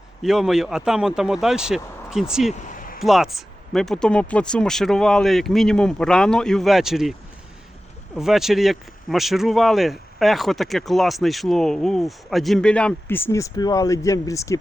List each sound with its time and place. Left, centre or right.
0.2 s speech: centre
2.5 s a sound: left
3.0 s speech: centre
8.1 s speech: centre